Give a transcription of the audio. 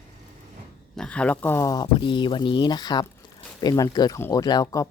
นะครับ แล้วก็พอดีวันนี้นะครับ เป็นวันเกิดของโอ๊ตแล้วก็